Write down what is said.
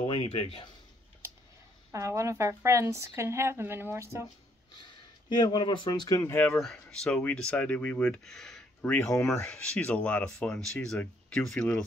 Weiny pig. One of our friends couldn't have him anymore, so. Yeah, one of our friends couldn't have her, so we decided we would rehome her. She's a lot of fun. She's a goofy little